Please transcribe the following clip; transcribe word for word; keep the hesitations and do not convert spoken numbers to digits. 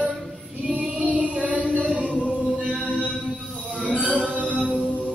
Ingatan mo dalam doa.